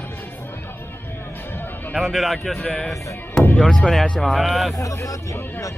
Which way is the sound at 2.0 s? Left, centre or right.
Centre.